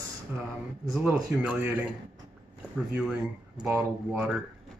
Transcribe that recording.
It's a little humiliating reviewing bottled water.